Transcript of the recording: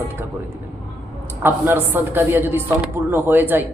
সদকা করে দিবেন। আপনার সদকা দিয়া যদি সম্পূর্ণ হয়ে যায়।